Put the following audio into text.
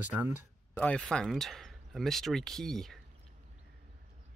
Understand? I have found a mystery key.